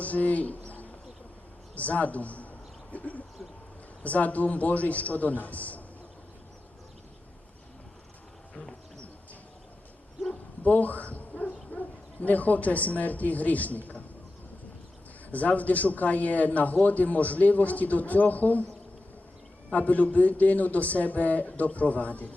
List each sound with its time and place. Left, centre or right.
0.0 s a sound: left
1.7 s a man's voice: left
10.6 s dog: left
12.2 s speech: left
15.3 s a man's voice: left
19.7 s a man's voice: left